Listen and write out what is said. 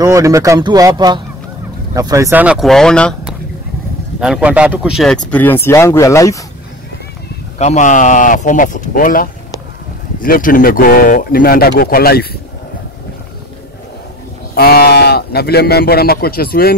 So nimekam tu hapa, nafurahi sana kuwaona na nilikuwa nataka tu kushare experience yangu ya life kama former footballer, zile vitu nimeundergo kwa life. Na vile mmeambiwa na macoaches wenu.